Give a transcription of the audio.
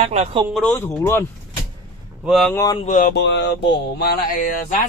Là không có đối thủ luôn. Vừa ngon vừa bổ mà lại giá.